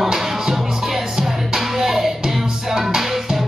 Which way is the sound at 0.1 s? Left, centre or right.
Centre.